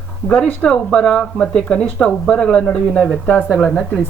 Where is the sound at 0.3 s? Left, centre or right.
Left.